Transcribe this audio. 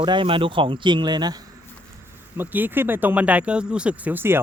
ได้มาดูของจริงเลยนะ เมื่อกี้ขึ้นไปตรงบันไดก็รู้สึกเสียวๆ